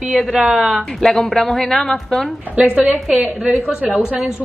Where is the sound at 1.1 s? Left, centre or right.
Centre.